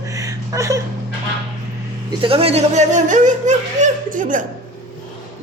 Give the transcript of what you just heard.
Dito kami, dito kami, dito sa kabila.